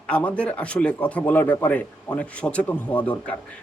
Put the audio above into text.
আমাদের আসলে কথা বলার ব্যাপারে অনেক সচেতন হওয়া দরকার।